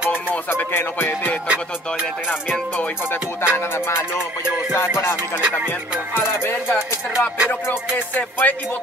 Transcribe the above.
Como sabe que no puede, toco todo el entrenamiento. Hijo de puta, nada más lo voy a usar para mi calentamiento. A la verga, este rapero creo que se fue y.